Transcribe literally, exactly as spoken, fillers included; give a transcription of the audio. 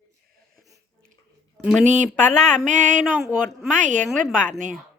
มื้อนี้ปลาร้าแม่น้องโอดมาเองเลยบาดนี่